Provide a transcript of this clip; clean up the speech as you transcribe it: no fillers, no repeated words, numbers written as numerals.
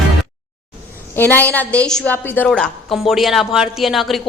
એનઆઈએના દેશવ્યાપી દરોડા, કંબોડિયાના ભારતીય નાગરિકો.